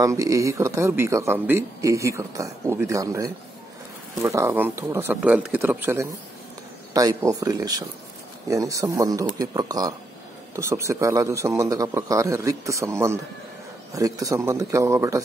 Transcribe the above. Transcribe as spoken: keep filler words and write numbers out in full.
काम भी ए ही करता है और बी का काम भी ए ही करता है, वो भी ध्यान रहे। तो बेटा अब हम थोड़ा सा ट्वेल्थ की तरफ चलेंगे। Type of relation यानी संबंधों के प्रकार। तो सबसे पहला जो संबंध का प्रकार है रिक्त संबंध। रिक्त संबंध क्या होगा बेटा?